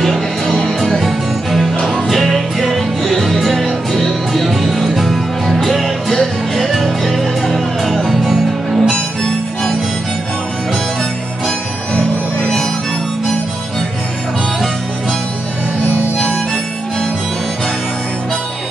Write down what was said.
Yeah, yeah, yeah, yeah, yeah, yeah, yeah, yeah, yeah, yeah.